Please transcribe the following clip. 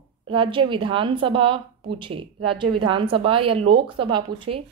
राज्य विधानसभा पूछे, राज्य विधानसभा या लोकसभा पूछे।